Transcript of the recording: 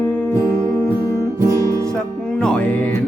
สักหน่อย